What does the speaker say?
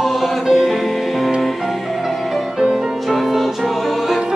Thee. Joyful, joyful.